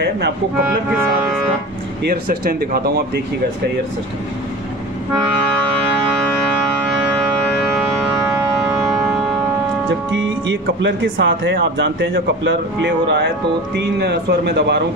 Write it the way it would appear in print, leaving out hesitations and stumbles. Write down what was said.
है। मैं आपको कपलर के साथ इसका एयर सस्टेन दिखाता हूँ, आप देखिएगा इसका एयर सस्टेन। जबकि ये कपलर के साथ है, आप जानते हैं जब कपलर प्ले हो रहा है तो 3 स्वर में दबा रहा हूँ।